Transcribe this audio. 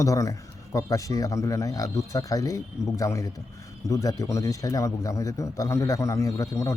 ধরনের কফ কাশি আলহামদুলিল্লাহ নাই। আর দুধ চা খাইলেই বুক জাম হয়ে যেত, দুধ জাতীয় কোনো জিনিস খাইলে আমার বুক জাম হয়ে যেত। তো আলহামদুলিল্লাহ এখন আমি এগুলো থেকে মোটামুটি।